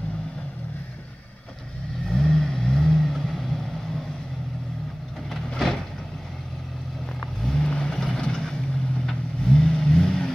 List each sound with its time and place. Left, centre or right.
2.0 s vehicle: centre
7.5 s vehicle: centre
7.9 s vehicle: centre